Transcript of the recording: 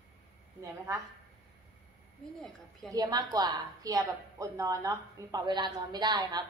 เหนื่อยไหมคะ ไม่เหนื่อยค่ะเพลีย เพลียมากกว่าเพลียแบบอดนอนเนาะมีปรับเวลานอนไม่ได้ครับ